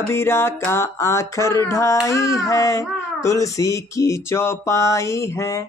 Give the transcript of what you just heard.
कबीरा का आखर ढाई है, तुलसी की चौपाई है।